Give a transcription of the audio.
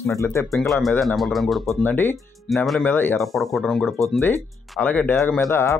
చూసుకున్నట్లయితే పింగళ మీద నెమలి రంగు కూడా పోతుందండి. నెమలి మీద ఎర్రపొడకోట రంగు కూడా పోతుంది. అలాగే డేగ మీద